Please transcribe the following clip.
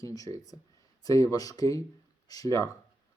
Закінчується. Це є важкий шлях.